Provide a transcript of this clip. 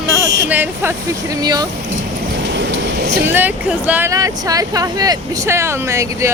Hakkında en ufak fikrim yok. Şimdi kızlarla çay kahve bir şey almaya gidiyoruz.